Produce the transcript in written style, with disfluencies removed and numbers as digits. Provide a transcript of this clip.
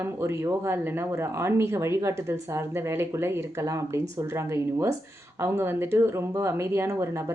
ஒரு யோகா இல்லைன்னா ஒரு ஆன்மீக வழிகாட்டுதல் சார்ந்த வேலைக்குள்ளே இருக்கலாம் அப்படின்னு சொல்கிறாங்க யூனிவர்ஸ். அவங்க வந்துட்டு ரொம்ப அமைதியான ஒரு நபர்.